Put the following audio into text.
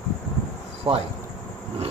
5.